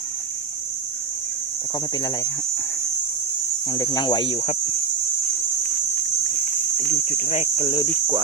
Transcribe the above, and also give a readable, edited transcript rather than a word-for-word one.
แต่ก็ไม่เป็นอะไรนะฮะ ยังเด็กยังไหวอยู่ครับ ไปดูจุดแรกกันเลยดีกว่า